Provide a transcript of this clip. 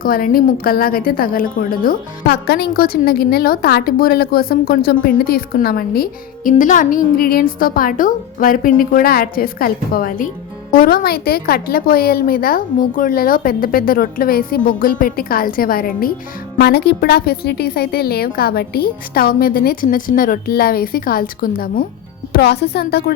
చేసుకోవాలండి, ముక్కల్లాగైతే తగలకూడదు. పక్కన ఇంకో చిన్న గిన్నెలో తాటి బూరెల కోసం కొంచెం పిండి తీసుకున్నామండి. ఇందులో అన్ని ఇంగ్రీడియంట్స్తో పాటు వరిపిండి కూడా యాడ్ చేసి కలుపుకోవాలి. పూర్వం అయితే కట్టెల పొయ్యిల మీద మూకుళ్లలో పెద్ద పెద్ద రొట్లు వేసి బొగ్గులు పెట్టి కాల్చేవారండి. మనకి ఇప్పుడు ఆ ఫెసిలిటీస్ అయితే లేవు కాబట్టి స్టవ్ మీదనే చిన్న చిన్న రొట్టెలా వేసి కాల్చుకుందాము. ప్రాసెస్ అంతా కూడా.